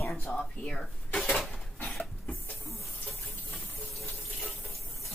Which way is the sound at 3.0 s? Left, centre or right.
Centre.